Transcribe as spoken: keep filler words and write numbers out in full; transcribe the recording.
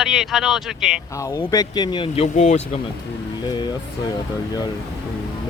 다 넣어줄게. 아, 오백 개면 요거 잠깐만, 둘, 넷, 여섯, 여덟, 열, 둘,